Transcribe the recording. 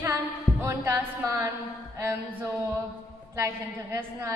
Kann und dass man so gleiche Interessen hat.